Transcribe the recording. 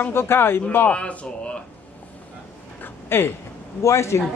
阁敲𪜶某。欸，我先。